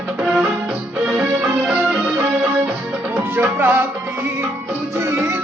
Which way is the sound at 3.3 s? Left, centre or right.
Right.